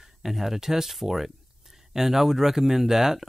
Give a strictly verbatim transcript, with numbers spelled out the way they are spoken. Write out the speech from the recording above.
and how to test for it. And I would recommend that.